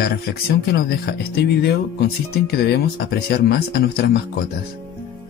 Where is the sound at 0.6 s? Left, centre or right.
Left.